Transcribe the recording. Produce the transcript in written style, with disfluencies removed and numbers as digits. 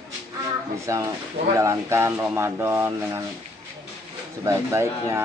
Bisa menjalankan Ramadan dengan sebaik-baiknya.